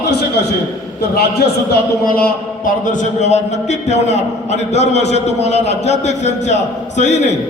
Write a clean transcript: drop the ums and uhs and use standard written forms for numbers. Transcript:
पारदर्शक असेल तर राज्यसुद्धा तुम्हाला पारदर्शक व्यवहार नक्कीच ठेवणार आणि दरवर्षी तुम्हाला राज्याध्यक्षांच्या सहीने.